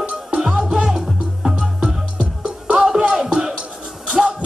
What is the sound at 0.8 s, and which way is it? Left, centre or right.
Music, centre.